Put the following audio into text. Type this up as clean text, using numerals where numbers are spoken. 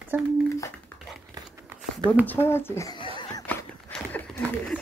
짠. 너는 쳐야지.